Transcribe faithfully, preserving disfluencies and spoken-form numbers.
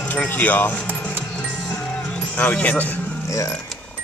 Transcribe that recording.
Turn the key off. No, we can't. Yeah.